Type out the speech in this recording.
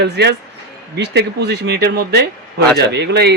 Celsius 20 থেকে 25 মিনিটের মধ্যে হয়ে যাবে। এগুলো।